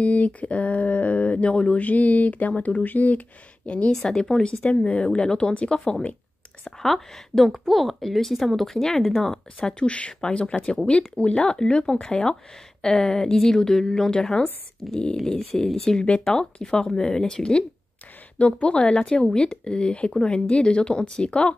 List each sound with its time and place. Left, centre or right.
0.0 s speech: left
3.9 s speech: centre
6.8 s a woman's voice: centre
9.6 s a woman's voice: left